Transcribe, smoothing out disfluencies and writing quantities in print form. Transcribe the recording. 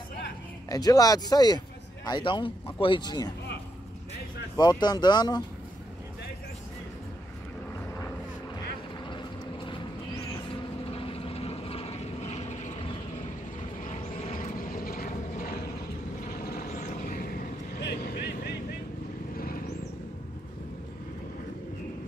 É de lado isso aí. Aí dá uma corridinha. Volta andando.